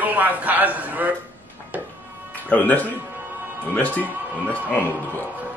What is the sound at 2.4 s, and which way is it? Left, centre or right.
Speech, left.